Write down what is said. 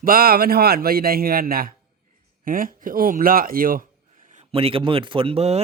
บ่ มันฮ้อนบ่อยู่ในเฮือนนะ ฮะ คืออุ้มเลาะอยู่ มื้อนี้ก็มืดฝนเบิ